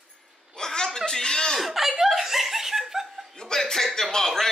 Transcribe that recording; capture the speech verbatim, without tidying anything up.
What happened to you? I got You better take them off right.